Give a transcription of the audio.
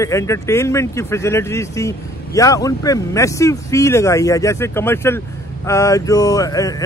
Entertainment की facilities थी या उन पे मैसिव फ़ी लगाई है, जैसे कमर्शियल जो।